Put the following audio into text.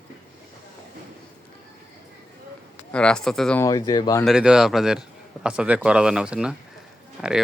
রাস্তাতে যেমন ওই যে বাউন্ডারি দেওয়া আপনাদের রাস্তাতে করা যায় না, বুঝছেন না? আর।